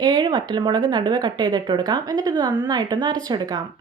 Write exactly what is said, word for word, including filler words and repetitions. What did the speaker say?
ഏഴ് വറ്റൽമുളക് നടുവെ കട്ട് ചെയ്തിട്ട് കൊടുക്കാം. എന്നിട്ട് ഇത് നന്നായിട്ടൊന്ന് അരച്ചെടുക്കാം.